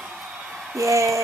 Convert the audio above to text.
Yeah.